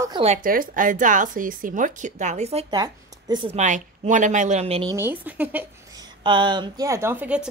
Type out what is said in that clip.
Collectors, a doll, so you see more cute dollies like that. This is one of my little mini-me's. Yeah, don't forget to